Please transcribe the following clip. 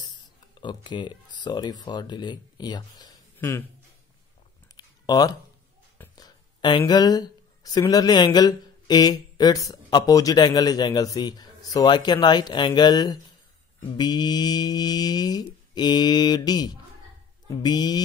Okay, sorry for delay. Yeah. Or angle, similarly angle A, its opposite angle is angle C. So I can write angle BAD.